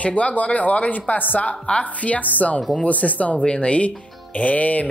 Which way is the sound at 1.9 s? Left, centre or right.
Left.